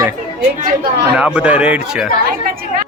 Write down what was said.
અને આ બધા રેડ છે.